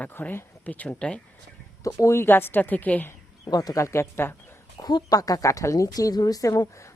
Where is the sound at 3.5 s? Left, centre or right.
Left.